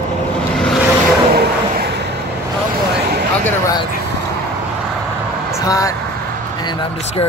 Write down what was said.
Oh boy, I'll get a ride. It's hot and I'm discouraged.